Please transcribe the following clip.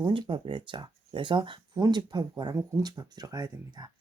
부분집합이랬죠. 그래서 부분집합을 구하려면 공집합이 들어가야 됩니다.